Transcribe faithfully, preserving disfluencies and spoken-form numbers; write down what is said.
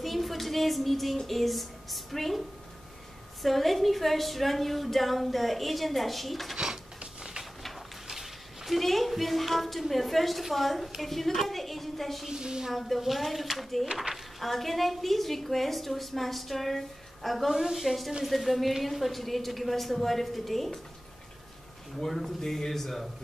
Theme for today's meeting is spring. So let me first run you down the agenda sheet. Today we'll have to, first of all, if you look at the agenda sheet, we have the word of the day. Uh, can I please request Toastmaster uh, Gaurav Shrestha, who is the grammarian for today, to give us the word of the day? Word of the day is uh,